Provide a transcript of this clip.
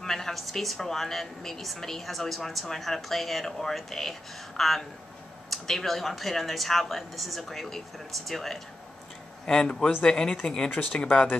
Might not have space for one, and maybe somebody has always wanted to learn how to play it, or they really want to play it on their tablet, and this is a great way for them to do it. And was there anything interesting about this